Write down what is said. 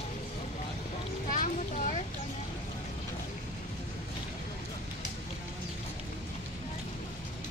Sa motor?